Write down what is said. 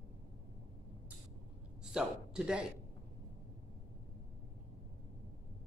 So today,